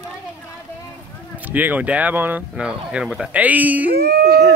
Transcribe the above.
You ain't gonna dab on him? No, hit him with that. Hey!